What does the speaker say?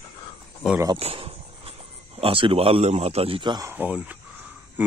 और आप आशीर्वाद लें माता जी का। और।